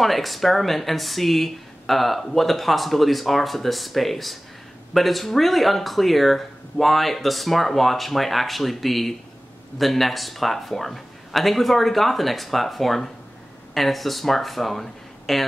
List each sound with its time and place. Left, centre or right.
0.0 s speech: centre